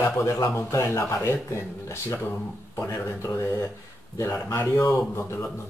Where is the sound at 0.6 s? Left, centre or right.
Left.